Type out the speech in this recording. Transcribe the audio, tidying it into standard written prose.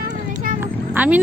আমি।